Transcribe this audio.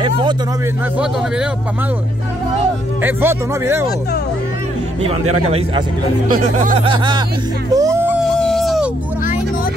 Es foto, no es foto, no es video, pasmado. Es foto, no es video. Mi bandera que la hice. Ah, sí, aquí la. Ay, no.